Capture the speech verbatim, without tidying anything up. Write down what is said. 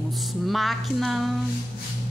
Máquina.